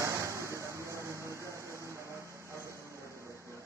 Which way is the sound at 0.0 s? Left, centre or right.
Right.